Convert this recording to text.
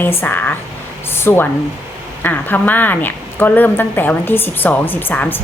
มษาส่วน พม่าเนี่ยก็เริ่มตั้งแต่วันที่ 12 13